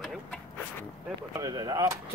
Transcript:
Up.